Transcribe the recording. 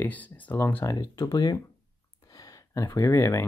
Is the long side is W, and if we rearrange